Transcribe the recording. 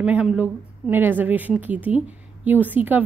में हम लोग ने रिजर्वेशन की थी, ये उसी का।